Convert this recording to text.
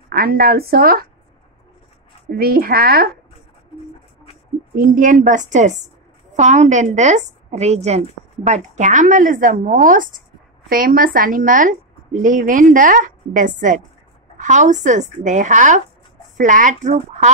And also we have Indian bustards found in this region. But camel is the most famous animal live in the desert. Houses, they have flat roof.